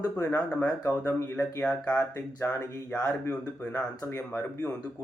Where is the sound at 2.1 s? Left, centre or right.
Left.